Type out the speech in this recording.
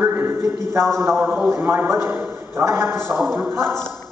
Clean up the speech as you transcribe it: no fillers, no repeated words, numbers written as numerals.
$150,000 hole in my budget that I have to solve through cuts.